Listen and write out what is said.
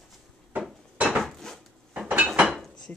C'est